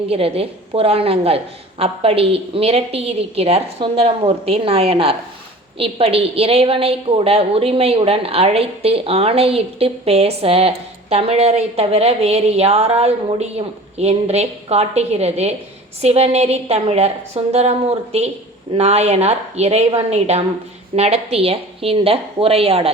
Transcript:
என்கிறது புராணங்கள். அப்படி மிரட்டியிருக்கிறார் சுந்தரமூர்த்தி நாயனார். இப்படி இறைவனைக் கூட உரிமையுடன் அழைத்து ஆணையிட்டுப் பேச தமிழரைத் தவிர வேறு யாரால் முடியும் என்றே காட்டுகிறது சிவநெறித் தமிழர் சுந்தரமூர்த்தி நாயனார் இறைவனிடம் நடத்திய இந்த உரையாடல்.